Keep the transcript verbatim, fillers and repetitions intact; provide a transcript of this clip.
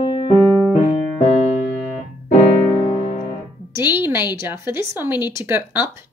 D major. For this one, we need to go up